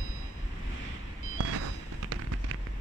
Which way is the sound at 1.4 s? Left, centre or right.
Right.